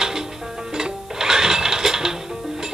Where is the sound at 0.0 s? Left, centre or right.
Right.